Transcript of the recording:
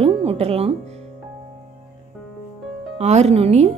விட்டுறலாம். ஆறுனோடனே.